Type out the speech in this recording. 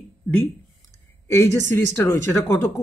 D. এই যে সিরিজটা রয়েছে এটা কত?